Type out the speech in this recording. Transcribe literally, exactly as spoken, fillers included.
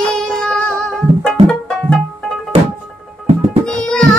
না।